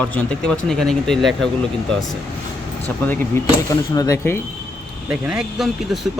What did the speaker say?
Original দেখতে পাচ্ছেন, এখানে কিন্তু এই লেখাগুলো কিন্তু আছে। আচ্ছা, আপনাদেরকে ভিতরে কন্ডিশনটা দেখাই। দেখেন, একদম কিন্তু সুপার।